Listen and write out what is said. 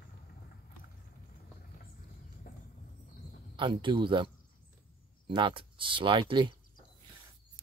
Undo the nut slightly.